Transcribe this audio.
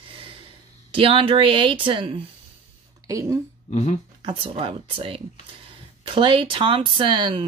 DeAndre Ayton. Ayton? Mm-hmm. That's what I would say. Klay Thompson.